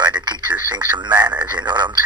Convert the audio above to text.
Try to teach this thing some manners, you know what I'm saying?